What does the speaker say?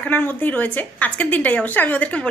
কারখানার মধ্যেই রয়েছে। আজকের দিনটাই অবশ্য আমি ওদেরকে।